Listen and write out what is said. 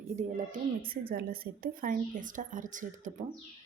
இது எல்லாத்தையும் மிக்ஸி ஜாரில் சேர்த்து ஃபைன் பேஸ்ட்டாக அரைச்சி எடுத்துப்போம்.